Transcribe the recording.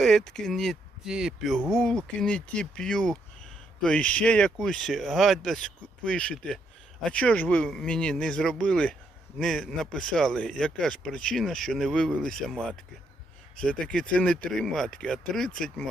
Таблетки не ті, пігулки не ті п'ю, то іще якусь гадость пишете. А чого ж ви мені не зробили, не написали, яка ж причина, що не вивелися матки? Все-таки це не три матки, а 30 маток.